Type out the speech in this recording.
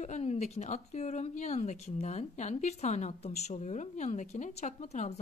Önündekini atlıyorum. Yanındakinden, yani bir tane atlamış oluyorum. Yanındakine çakma trabzan.